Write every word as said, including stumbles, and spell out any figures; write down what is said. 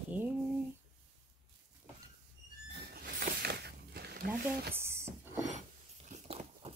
Here. Nuggets.